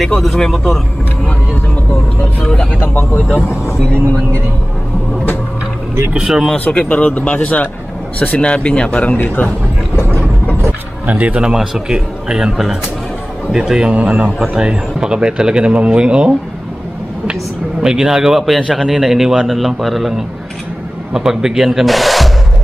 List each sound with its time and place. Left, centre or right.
0.2 s speech: centre
2.4 s speech: centre
2.8 s speech: left
6.1 s a man's voice: centre
6.6 s speech: left
8.5 s speech: centre
9.2 s a man's voice: left
11.1 s speech: right
11.5 s a man's voice: centre
13.9 s a man's voice: right
17.8 s speech: centre